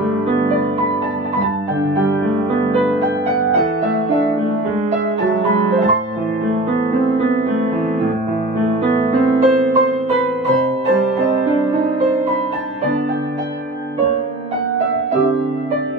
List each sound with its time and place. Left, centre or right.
9.0 s music: right